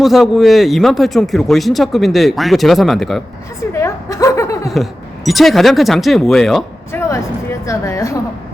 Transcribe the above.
사고에 28,000km 거의 신차급인데 이거 제가 사면 안 될까요? 하실래요? 이 차의 가장 큰 장점이 뭐예요? 제가 말씀드렸잖아요.